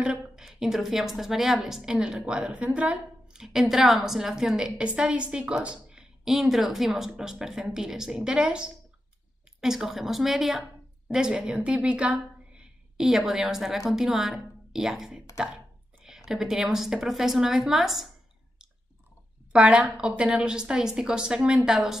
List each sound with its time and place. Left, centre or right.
0.0 s a sound: centre
0.5 s a woman's voice: centre
19.5 s a woman's voice: centre